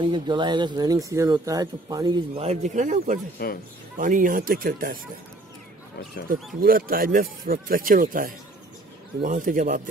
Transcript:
जब जुलाई अगस्त raining season होता है तो पानी की वायर दिख रहा है ना ऊपर से, पानी यहाँ तक चलता है इसका। अच्छा। तो पूरा ताजमहल रिफ्लेक्शन होता है वहाँ से जब आप।